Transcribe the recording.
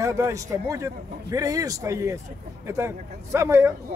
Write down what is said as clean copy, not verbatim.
Гадай, что будет, береги, что есть. Это самое.